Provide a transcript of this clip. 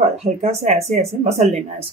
हल्का सा ऐसे ऐसे मसल लेना है।